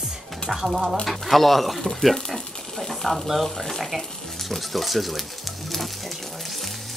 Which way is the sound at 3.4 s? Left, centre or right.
Centre.